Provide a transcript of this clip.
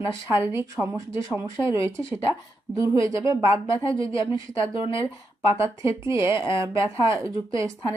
শারীরিক যে সমস্যায় রয়েছে সেটা দূর হয়ে যাবে। বাত ব্যথায় যদি আপনি সীতাদ্রোণের পাতা থেতলিয়ে ব্যথাযুক্ত স্থানে